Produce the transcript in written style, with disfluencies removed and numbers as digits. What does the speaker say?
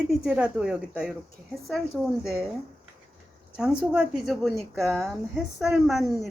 비제라도 여기다 이렇게 햇살 좋은데 장소가 비좁으니까 햇살만.